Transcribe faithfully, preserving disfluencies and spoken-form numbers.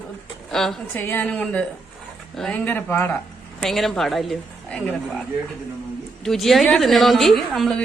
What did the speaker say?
ആ. ചെയ്യാനും കൊണ്ട് ഭയങ്കര പാടാ. ഭയങ്കര പാടല്ലേ? ഭയങ്കര പാടാ. രുചിയായിട്ട് തിന്നണമെങ്കിൽ നമ്മൾ.